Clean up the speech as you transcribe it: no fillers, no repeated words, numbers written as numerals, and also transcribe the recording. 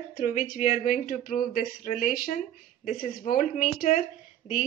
through which we are going to prove this relation. This is voltmeter. The